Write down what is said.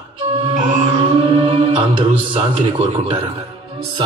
అందరూ శాంతిని కోరుకుంటారు.